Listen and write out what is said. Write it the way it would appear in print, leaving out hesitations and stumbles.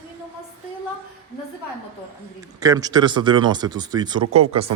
Заміну мастила. Називай мотор, Андрій. КМ 490 тут стоїть сороковка.